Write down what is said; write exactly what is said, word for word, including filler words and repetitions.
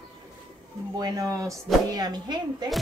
Buenos días, mi gente.